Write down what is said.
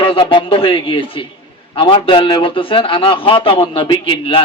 দরজা বন্ধ হয়ে গিয়েছে। আমার দয়াল নবী বলতেছেন, আনা খাতামুন নাবিয়্যিন লা।